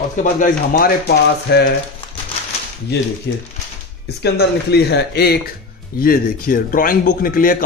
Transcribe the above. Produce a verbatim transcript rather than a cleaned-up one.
और उसके बाद गाइस हमारे पास है, ये देखिए, इसके अंदर निकली है एक, ये देखिए ड्राइंग बुक निकली है।